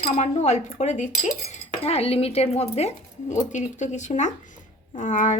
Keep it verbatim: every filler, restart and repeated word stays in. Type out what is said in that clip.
সামান্য অল্প করে দিচ্ছি, হ্যাঁ, লিমিটের মধ্যে, অতিরিক্ত কিছু না। আর।